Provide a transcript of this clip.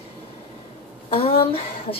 Let's